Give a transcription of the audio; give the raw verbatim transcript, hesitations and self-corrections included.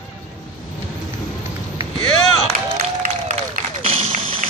Yeah!